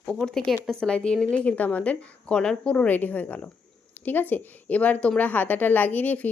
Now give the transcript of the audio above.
ওপর থেকে একটা সেলাই দিয়ে নিলেই কিন্তু আমাদের কলার পুরো রেডি হয়ে গেল। ঠিক আছে, এবার তোমরা হাতাটা লাগিয়ে দিয়ে।